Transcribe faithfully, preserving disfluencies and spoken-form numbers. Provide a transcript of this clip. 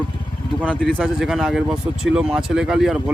দুখানা তিরিশ আছে, যেখানে আগের বছর ছিল মা ছেলে কালী আর ভোলে।